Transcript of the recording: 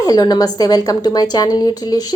Hello, namaste, welcome to my channel Nutrilicious.